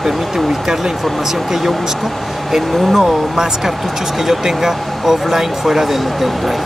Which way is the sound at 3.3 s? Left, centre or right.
Centre.